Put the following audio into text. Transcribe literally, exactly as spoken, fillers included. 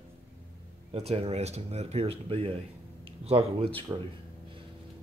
That's interesting. That appears to be a, looks like a wood screw.